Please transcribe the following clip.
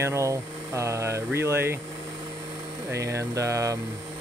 Panel relay, and